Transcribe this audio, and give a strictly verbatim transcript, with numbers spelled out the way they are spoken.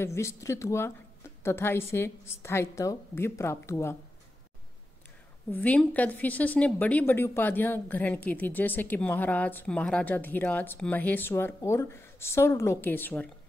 विस्तृत हुआ तथा इसे स्थायित्व भी प्राप्त हुआ। विम कदफिसस ने बड़ी बड़ी उपाधियां ग्रहण की थी, जैसे कि महाराज, महाराजा धीराज, महेश्वर और सर्वलोकेश्वर।